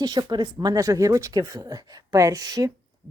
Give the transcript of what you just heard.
Ті, що мене ж огірочки перші.